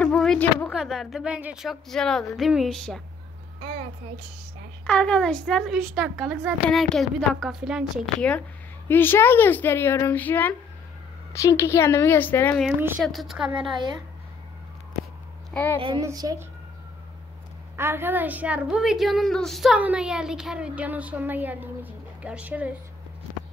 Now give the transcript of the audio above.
Bu video bu kadardı. Bence çok güzel oldu, değil mi Yuşa? Evet arkadaşlar. Arkadaşlar 3 dakikalık, zaten herkes 1 dakika falan çekiyor. Yuşa'ya gösteriyorum şu an. Çünkü kendimi gösteremiyorum. Yuşa, tut kamerayı. Evet. Elini çek. Arkadaşlar, bu videonun da sonuna geldik. Her videonun sonuna geldiğimiz gibi. Görüşürüz.